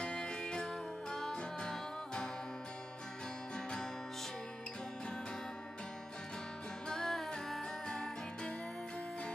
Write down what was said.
She will know my name.